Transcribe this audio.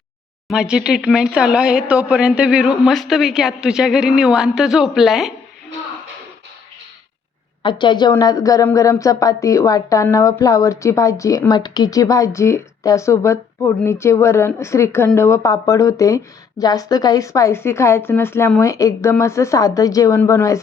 माझी ट्रीटमेंट चालू आहे तोपर्यंत वीरू मस्तपैकी आत्तूच्या घरी निवांत झोपलाय. आजच्या जेवणात गरम गरम चपाती, वाटाणा व फ्लावरची भाजी, मटकीची भाजी, त्यासोबत फोडणीचे वरण, श्रीखंड व पापड होते. जास्त काही स्पायसी खायचं नसल्यामुळे एकदम असं साधं जेवण बनवायचं.